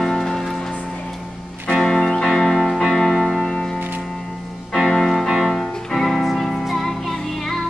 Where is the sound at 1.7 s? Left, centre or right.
Centre.